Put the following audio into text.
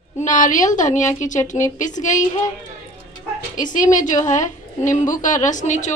नारियल धनिया की चटनी पिस गई है। इसी में जो है नींबू का रस निचोड़।